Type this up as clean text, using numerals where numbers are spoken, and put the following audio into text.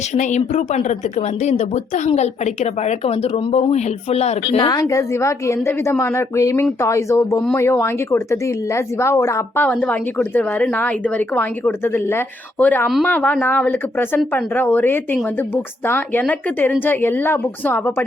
Improve பண்ணுறதுக்கு வந்து இந்த புத்தகங்கள் படிக்கிற பழக்கம் வந்து ரொம்பவும் ஹெல்ப்ஃபுல்லாக இருக்குது. நாங்கள் ஜிவாக்கு எந்த விதமான கேமிங் டாய்ஸோ பொம்மையோ வாங்கி கொடுத்தது இல்லை. ஜிவாவோட அப்பா வந்து வாங்கி கொடுத்துருவாரு. நான் இது வரைக்கும் வாங்கி கொடுத்தது இல்லை. ஒரு அம்மாவாக நான் அவளுக்கு ப்ரெசென்ட் பண்ணுற ஒரே திங் வந்து புக்ஸ் தான். எனக்கு தெரிஞ்ச எல்லா புக்ஸும் அவள்.